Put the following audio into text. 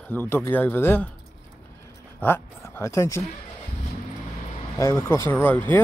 Little doggy over there. Ah, pay attention. Hey, we're crossing the road here.